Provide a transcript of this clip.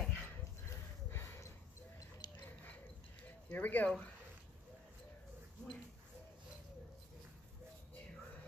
Here we go. 1, 2.